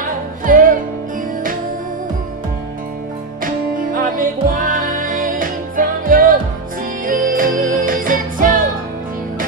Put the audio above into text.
Hurt you. I make wine from your tears and told you.